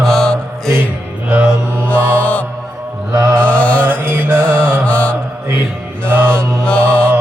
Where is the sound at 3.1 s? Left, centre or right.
Right.